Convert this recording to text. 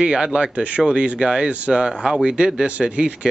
Gee, I'd like to show these guys how we did this at Heathkit.